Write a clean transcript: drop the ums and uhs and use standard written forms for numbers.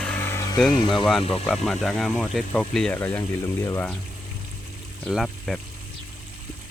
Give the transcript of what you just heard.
ซึ่งเมื่อวานพอกลับมาจากงานหมอเสร็จเขาเพลียก็อย่างที่ลุงเดียว่า หลับแบบ